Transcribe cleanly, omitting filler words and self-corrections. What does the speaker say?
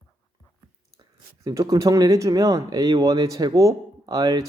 지금 조금 정리를 해주면 A1의 제곱 R.